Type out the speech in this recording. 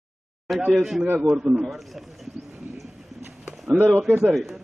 చేయాల్సిందిగా కోరుతున్నాం. అందరూ ఒకేసారి.